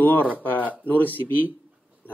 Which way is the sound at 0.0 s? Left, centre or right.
Left.